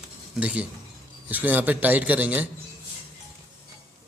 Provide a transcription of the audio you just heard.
देखिए इसको यहाँ पे टाइट करेंगे।